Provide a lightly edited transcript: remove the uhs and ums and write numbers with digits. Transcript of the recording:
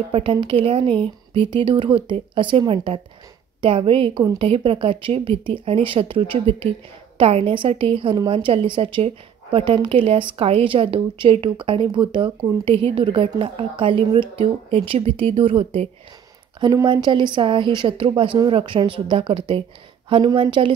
पठण केल्याने भीती दूर होते असे म्हणतात. त्यावेळी कोणत्याही प्रकारची भीती आणि शत्रूची भीती टाळण्यासाठी हनुमान चालिसाचे पठण केल्यास काळी जादू, चेटूक आणि भूत, कोणतीही दुर्घटना, अकाली मृत्यू यांची भीती दूर होते. हनुमान चालिसा ही शत्रूपासून रक्षणसुद्धा करते. हनुमान चालिसा.